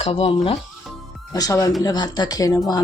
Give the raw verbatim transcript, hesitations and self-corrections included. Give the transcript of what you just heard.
খাবো আমরা, সবাই মিলে ভাতটা খেয়ে নেবো।